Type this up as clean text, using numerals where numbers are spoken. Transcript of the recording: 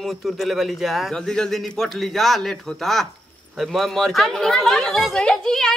मुंह तुर देले वाली जा। जल्दी जल्दी निपट ली जा, लेट होता। मर चल। जी।